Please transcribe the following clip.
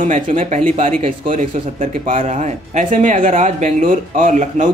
मैचों में पहली पारी का स्कोर 170 के पार रहा है। ऐसे में अगर आज बेंगलुरु और लखनऊ